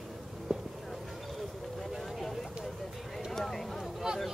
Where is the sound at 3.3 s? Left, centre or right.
Centre.